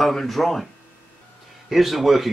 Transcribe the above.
Home and dry. Here's the working